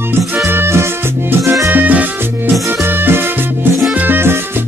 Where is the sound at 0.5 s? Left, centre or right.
Right.